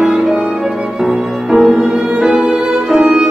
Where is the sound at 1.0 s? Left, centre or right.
Centre.